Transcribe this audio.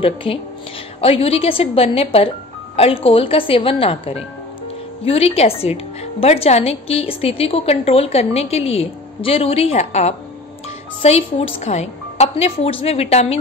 रखें और uric acid बनने पर अल्कोहल का सेवन ना करें। यूरिक एसिड बढ़ जाने की स्थिति को कंट्रोल करने के लिए ज़रूरी है आप सही फूड्स खाएं, अपने फूड्स में विटामिन।